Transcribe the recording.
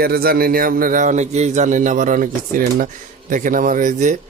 জানেন আপনারা, অনেকেই জানেন, আবার অনেকেই চিনেন না। দেখেন আমার এই যে।